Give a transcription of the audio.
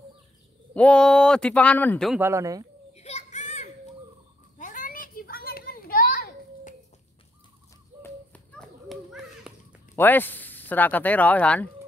Wo, dipangan mendung balone. Balone dipangan mendung. Wes, ora ketera san.